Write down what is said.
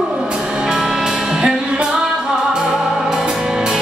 In my heart.